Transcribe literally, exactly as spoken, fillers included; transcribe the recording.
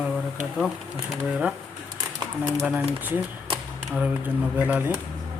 বারাকাতু। ভাইয়েরা, আমি বানিয়ে নিচ্ছি আরবের জন্য বেলালি।